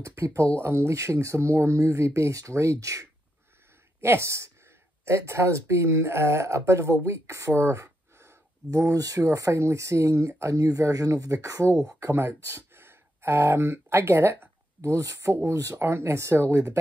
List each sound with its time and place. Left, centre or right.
0.0 s speech: right
12.0 s speech: right
14.8 s speech: right